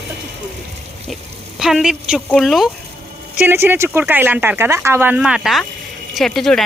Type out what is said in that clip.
పంది చిక్కుళ్ళు, చిన్న చిన్న చిక్కుడుకాయలు అంటారు కదా, అవన్నమాట. చెట్టు చూడండి.